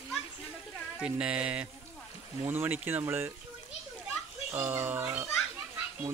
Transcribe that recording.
പിന്നെ 3 മണിക്ക് നമ്മൾ.